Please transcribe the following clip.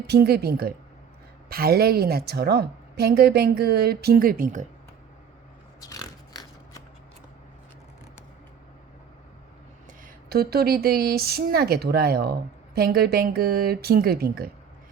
빙글빙글. 발레리나처럼 뱅글뱅글 빙글빙글. 도토리들이 신나게 돌아요. 뱅글뱅글 빙글빙글.